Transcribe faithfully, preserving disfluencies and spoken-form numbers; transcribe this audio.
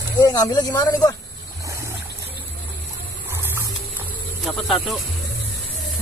Eh, ngambilnya gimana nih gua? Dapat satu.